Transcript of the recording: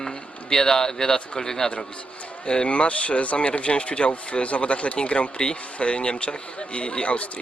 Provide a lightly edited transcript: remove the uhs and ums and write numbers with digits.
Bieda, bieda cokolwiek nadrobić. Masz zamiar wziąć udział w zawodach letnich Grand Prix w Niemczech i Austrii?